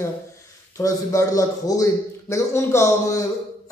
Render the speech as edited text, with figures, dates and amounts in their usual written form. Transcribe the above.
थोड़ा सी bad luck हो गई, लेकिन उनका उन्होंने।